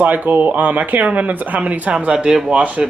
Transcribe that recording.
Cycle. I can't remember how many times I did wash it,